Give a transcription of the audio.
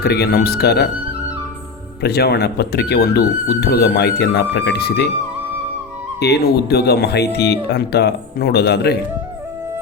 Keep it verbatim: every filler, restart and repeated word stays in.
ವೀಕ್ಷಕರಿಗೆ ನಮಸ್ಕಾರ. ಪ್ರಜಾವಾಣಿ ಪತ್ರಿಕೆ ಒಂದು ಉದ್ಯೋಗ ಮಾಹಿತಿಯನ್ನು ಪ್ರಕಟಿಸಿದೆ. ಏನು ಉದ್ಯೋಗ ಮಾಹಿತಿ ಅಂತ ನೋಡೋದಾದರೆ.